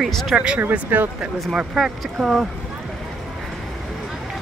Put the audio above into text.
Structure was built that was more practical.